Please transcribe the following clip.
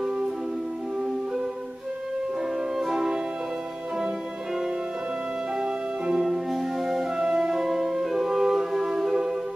(no speech)